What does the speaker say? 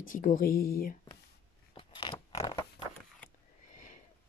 Petit gorille.